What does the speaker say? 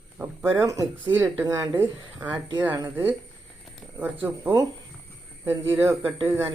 ഒപ്പരം മിക്സിയിലിട്ടുങ്ങാണ്ട് ആട്ടിയതാണിത്. കുറച്ച് ഉപ്പും പെരുംജീരകമൊക്കെ ഇട്ട്.